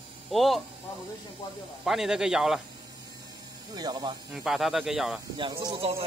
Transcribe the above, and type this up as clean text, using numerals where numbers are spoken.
哦，把我的先关掉了。把你的给咬了。又给咬了吗？嗯，把他的给咬了。两只都遭灾。